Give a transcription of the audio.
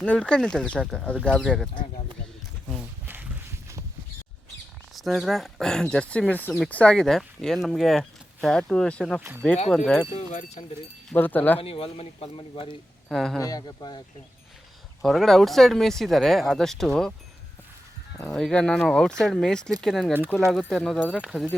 ನೀವು ಹಿಡ್ಕೊಂಡು ನಿಂತಲ್ಲಿ ಸಾಕು, ಅದು ಗಾಬರಿ ಆಗುತ್ತೆ. ಗಾಬರಿ ಗಾಬರಿ. ಹ್ಞೂ ಸ್ನೇಹಿತರೆ, ಜರ್ಸಿ ಮಿಕ್ಸ್ ಆಗಿದೆ. ಏನು ನಮಗೆ fat S N F ಬೇಕು ಅಂದರೆ ಭಾರಿ ಚಂದ ರೀ. ಬರುತ್ತಲ್ಲ? ಮನಿ ಹೊಲ್ ಮನಿ ಪಲ್ ಮನಿ ಭಾರಿ. ಹಾಂ ಹಾಂ ಯಾಕೆ ಯಾಕೆ? ಹೊರಗಡೆ ಔಟ್ಸೈಡ್ ಮೇಯಿಸಿದ್ದಾರೆ ಆದಷ್ಟು. ಈಗ ನಾನು ಔಟ್ಸೈಡ್ ಮೇಯಿಸ್ಲಿಕ್ಕೆ ನನಗೆ ಅನುಕೂಲ ಆಗುತ್ತೆ ಅನ್ನೋದಾದರೆ ಖರೀದಿ.